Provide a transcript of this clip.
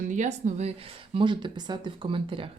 Не ясно, ви можете писати в коментарях.